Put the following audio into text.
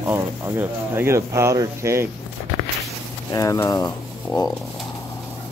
Oh, I get a powdered cake and whoa.